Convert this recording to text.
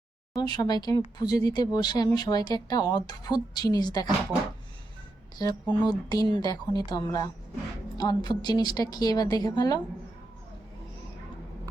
সবাইকে আমি পুজো দিতে বসে আমি সবাইকে একটা অদ্ভুত জিনিস দেখাবো, যেটা কোনো দিন দেখোনি তোমরা। অদ্ভুত জিনিসটা কি এবার দেখে ফেলো।